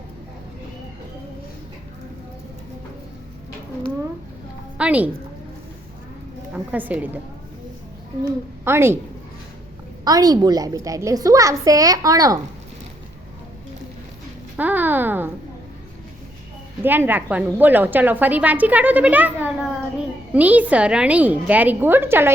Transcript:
અણી. આમ ખસેડી દો. અણી, અણી બોલાય બેટા, એટલે શું આવશે? અણ. હા, ધ્યાન રાખવાનું. બોલો, ચલો ફરી વાંચી કાઢો તો બેટા. નિસરણી. Very good. ચલો.